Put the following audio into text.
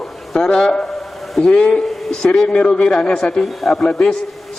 तर हे शरीर निरोगी राहण्यासाठी, आपला देश.